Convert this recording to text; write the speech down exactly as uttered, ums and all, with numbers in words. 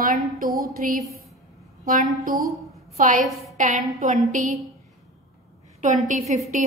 One two three one two five ten twenty twenty fifty.